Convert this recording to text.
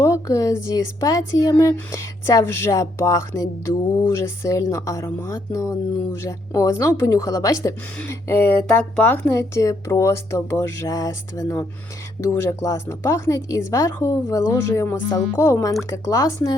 Зі спеціями. Це вже пахне дуже сильно ароматно. Ну вже. О, знову понюхала, бачите? Так пахне просто божественно. Дуже класно пахне. І зверху виложуємо салко. У мене таке класне.